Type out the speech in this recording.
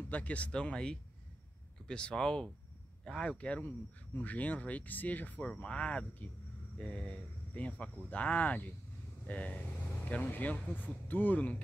Da questão aí que o pessoal, ah, eu quero um genro aí que seja formado, que tenha faculdade, quero um genro com futuro, não.